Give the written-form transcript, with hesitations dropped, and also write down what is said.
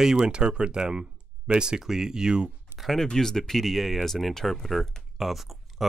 You interpret them, basically you kind of use the PDA as an interpreter of